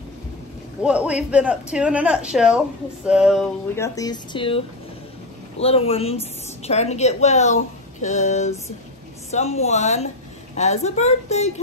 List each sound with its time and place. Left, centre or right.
0.8 s speech: centre
3.1 s a sound: centre
5.6 s a woman's voice: centre